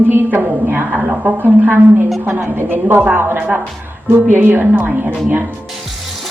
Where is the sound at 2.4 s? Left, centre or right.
Right.